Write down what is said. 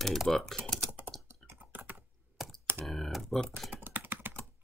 A book. Book.